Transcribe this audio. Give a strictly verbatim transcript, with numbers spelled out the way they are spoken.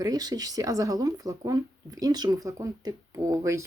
Кришечці, а загалом флакон, в іншому флакон типовий.